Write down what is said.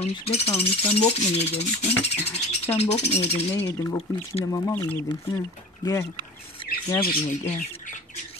Ne kalmış? Sen bok mu yedin? Sen bok mu yedin? Ne yedin? Bokun içinde mama mı yedin? Hı? Gel. Gel buraya gel.